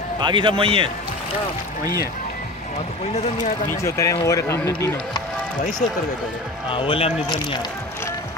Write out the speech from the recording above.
बाकी सब वहीं है, वहीं है। वहाँ तो कोई नजर नहीं आया। नीचे उतरे हैं वो सामने तीनों वहीं से उतर गए थे। हाँ बोले हम नजर नहीं आ रहे।